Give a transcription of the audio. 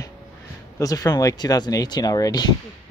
Those are from like 2018 already.